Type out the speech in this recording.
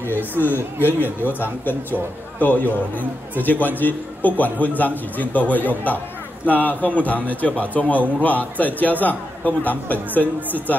也是源远流长，跟酒都有直接关系，不管婚丧喜庆都会用到。那贺木堂呢，就把中华文化再加上贺木堂本身是在。